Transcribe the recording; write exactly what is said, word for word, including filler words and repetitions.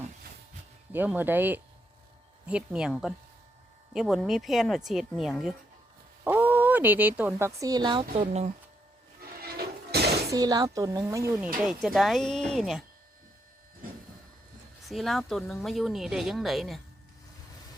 เดี๋ยวมื้อใด เฮ็ดเมียงก่อน เดี๋ยวบนมีแผนว่าสิเฮ็ดเมียงอยู่ โอ้ยนี่ได้ต้นผักซีลาวต้นหนึ่ง ผักซีลาวต้นหนึ่งมาอยู่นี่ได้จะได้เนี่ย ซีลาวต้นหนึ่งมาอยู่นี่ได้ยังไงเนี่ย